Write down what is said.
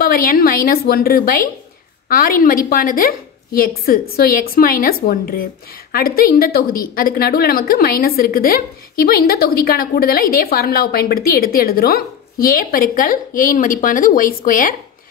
Power n minus 1 by ஆரின் மதிப்பானது X. So X minus 1. அடுத்து இந்த தொகுதி, அதுக்கு நடுவில் நமக்கு மைனஸ் இருக்குது. இப்போ இந்த தொகுதிக்கான கூடுதலை இதே ஃபார்முலாவை பயன்படுத்தி எடுத்து எழுதுகிறோம். ஏ பெருக்கல் ஏயின் மதிப்பானது ஒய் ஸ்கொயர்.